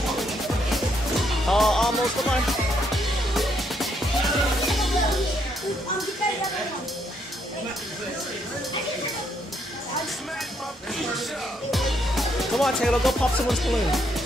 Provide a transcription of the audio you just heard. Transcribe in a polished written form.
Oh, almost, come on. Come on, Taylor, go pop someone's balloon.